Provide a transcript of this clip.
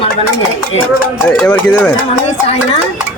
এবার কি দেবেন? আমি চাই না।